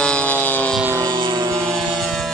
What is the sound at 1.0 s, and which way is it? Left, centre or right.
Vehicle, right.